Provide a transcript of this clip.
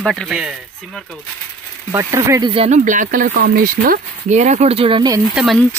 Butterfly. ये सिमर का। Butterfly design, black colour combination లో. గేరా కూడా చూడండి ఎంత మంచి.